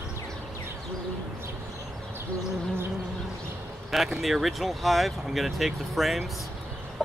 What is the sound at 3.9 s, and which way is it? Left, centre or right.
Speech, centre.